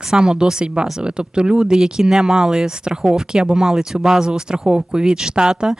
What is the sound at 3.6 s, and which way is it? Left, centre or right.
Speech, centre.